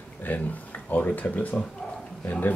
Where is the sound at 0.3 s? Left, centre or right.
Left.